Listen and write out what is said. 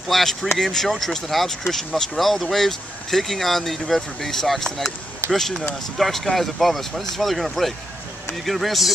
Splash pregame show. Tristan Hobbs, Christian Muscarello, the Waves taking on the New Bedford Baysox tonight. Christian, some dark skies above us. When is this weather going to break? Are you going to bring us some good